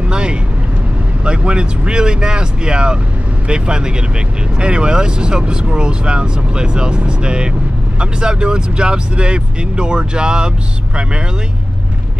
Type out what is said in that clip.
Night. Like when it's really nasty out, they finally get evicted. Anyway, let's just hope the squirrels found someplace else to stay. I'm just out doing some jobs today, indoor jobs primarily.